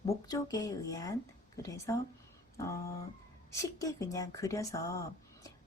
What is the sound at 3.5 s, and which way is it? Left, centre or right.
Speech, centre.